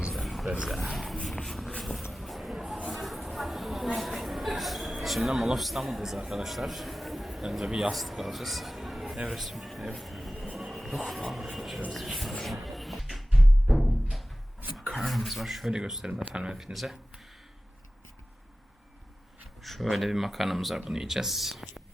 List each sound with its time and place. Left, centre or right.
0.1 s a sound: centre
1.8 s vehicle: centre
2.1 s a sound: centre
7.7 s a man's voice: centre
10.4 s a sound: centre
11.5 s speech: centre
12.3 s music: centre
14.9 s speech: centre
16.7 s speech: centre
19.6 s speech: centre